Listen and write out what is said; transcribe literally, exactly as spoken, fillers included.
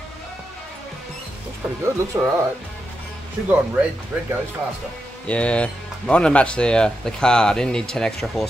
Looks pretty good. Looks alright. Should go on red. Red goes faster. Yeah. I wanted to match the uh, the car. I didn't need ten extra horsepower.